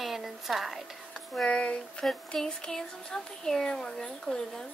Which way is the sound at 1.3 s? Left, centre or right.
Centre.